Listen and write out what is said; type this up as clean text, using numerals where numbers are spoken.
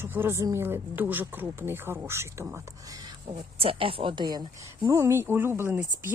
Щоб ви розуміли, дуже крупний, хороший томат. От, це F1. Ну, мій улюбленець.